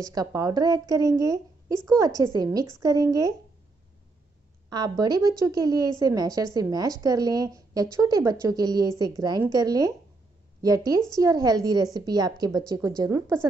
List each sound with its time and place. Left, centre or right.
0.0 s a woman's voice: centre
4.6 s a woman's voice: centre